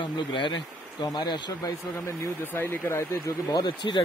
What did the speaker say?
हम लोग रह रहे हैं। तो हमारे अशरफ भाई इस वक्त हमें न्यू देसाई लेकर आए थे, जो कि बहुत अच्छी जगह।